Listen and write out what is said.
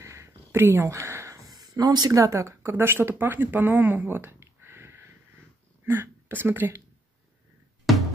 Принял. Но он всегда так, когда что-то пахнет по-новому, вот. На, посмотри.